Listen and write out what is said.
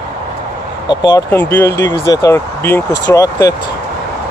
Apartment buildings that are being constructed.